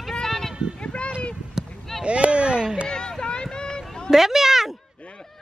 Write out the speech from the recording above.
Get ready. Yeah. Demian.